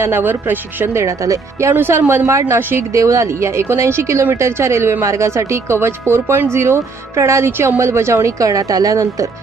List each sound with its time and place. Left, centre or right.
0.0 s a man's voice: right
0.9 s speech: right
1.7 s speech: right
2.6 s a man's voice: right
2.9 s speech: right
8.4 s speech: right